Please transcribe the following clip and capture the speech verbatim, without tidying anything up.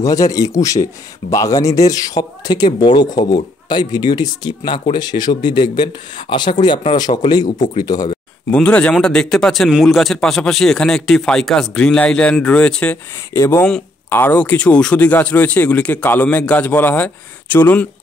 দু হাজার একুশে বাগানিদের সবথেকে বড় খবর, তাই ভিডিওটি স্কিপ না করে শেষ অবধি দেখবেন। আশা করি আপনারা সকলেই উপকৃত হবে। বন্ধুরা, যেমনটা দেখতে পাচ্ছেন মূল গাছের পাশাপাশি এখানে একটি Ficus green island রয়েছে এবং আরও কিছু ঔষধি গাছ রয়েছে, এগুলিকে কালোমেঘ গাছ বলা হয়। চলুন।